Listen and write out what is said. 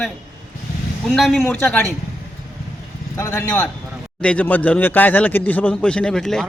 पुन्हा मी मोर्चा काढीन. चला, धन्यवाद. त्याचं मत जाणून घ्या. काय झालं, किती दिवसापासून पैसे नाही भेटले?